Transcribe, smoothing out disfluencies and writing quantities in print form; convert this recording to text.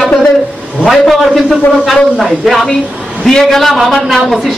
আপনাদের ভয় পাওয়ার কিন্তু কোনো কারণ নাই যে আমি দিয়ে গেলাম, আমার নাম ওসি।